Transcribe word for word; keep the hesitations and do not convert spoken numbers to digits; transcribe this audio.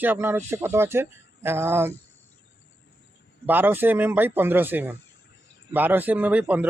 আপনার হচ্ছে কত আছে, বারোশো এমএম বাই পনেরোশো এমএম, বারোশো এমএম বাই পনেরো।